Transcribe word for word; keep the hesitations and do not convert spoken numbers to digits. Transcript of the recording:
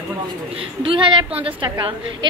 দুই হাজার পঞ্চাশ টাকা।